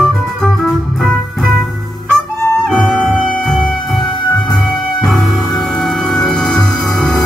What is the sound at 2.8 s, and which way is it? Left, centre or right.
Music, centre.